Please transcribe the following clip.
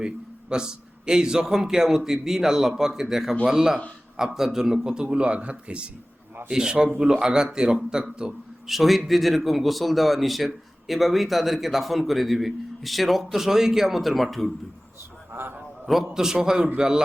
বাস এই জখম কিয়ামতের দিন আল্লাহ পাকে দেখাবো, আল্লাহ আপনার জন্য কতগুলো আঘাত খাইছি, এই সবগুলো আঘাতে রক্তাক্ত। শহীদদের যেরকম গোসল দেওয়া নিষেধ, এভাবেই তাদেরকে দাফন করে দিবে। সে রক্ত সহই কিয়ামতের মাঠে উঠবে, রক্ত সহায় উঠবে। আল্লাহ।